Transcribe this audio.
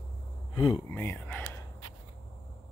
Oh, man.